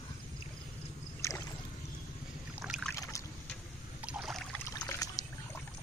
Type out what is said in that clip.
(no speech)